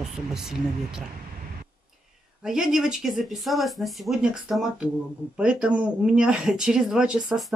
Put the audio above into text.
Особо сильно ветра. А я, девочки, записалась на сегодня к стоматологу. Поэтому у меня через 2 часа.